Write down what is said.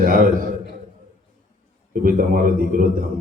આવે છે કે ભાઈ, તમારો દીકરો ધામ.